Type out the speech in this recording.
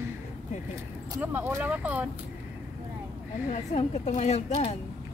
Nga, maulaw ako. Ano na saan ka tumayabdan?